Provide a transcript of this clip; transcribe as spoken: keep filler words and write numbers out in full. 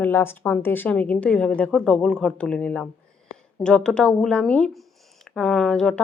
Last প্রান্তে এসে আমি কিন্তু এইভাবে দেখো ডবল ঘর তুলে নিলাম। যতটা উল আমি যটা।